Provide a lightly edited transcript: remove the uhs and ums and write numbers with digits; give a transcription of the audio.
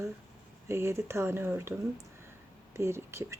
ve 7 tane ördüm. 1 2 3.